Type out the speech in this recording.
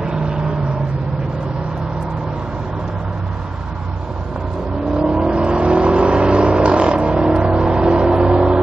(no speech)